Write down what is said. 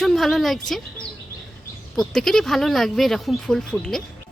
ভীষণ ভালো লাগছে, প্রত্যেকেরই ভালো লাগবে এরকম ফুল ফুটলে।